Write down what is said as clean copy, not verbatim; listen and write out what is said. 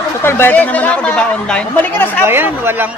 Total, bayad na naman ako, di ba, online? Bumalik ka na sa Ano ba yan? Walang